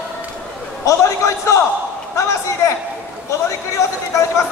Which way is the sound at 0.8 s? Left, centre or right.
Left.